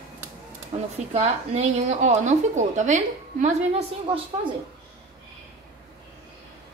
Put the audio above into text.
Pra não ficar nenhuma... Ó, não ficou, tá vendo? Mas mesmo assim eu gosto de fazer.